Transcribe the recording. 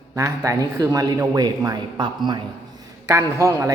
นะแต่อันนี้คือมา renovate ใหม่ปรับใหม่ กั้นห้องอะไร